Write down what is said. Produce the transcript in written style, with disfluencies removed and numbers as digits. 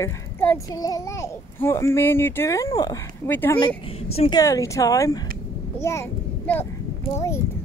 Going to the lake. What are me and you doing? What, we're having some girly time? Yeah, not boy.